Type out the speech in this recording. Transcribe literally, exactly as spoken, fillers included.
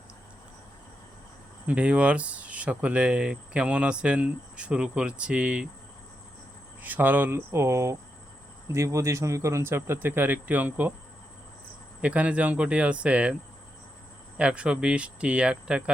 Viewers, সকলে কেমন আছেন? শুরু করছি সরল ও দ্বিপদী সমীকরণ চ্যাপ্টার থেকে আরেকটি অঙ্ক। এখানে যে অঙ্কটি আছে, একশো বিশটি এক টাকা।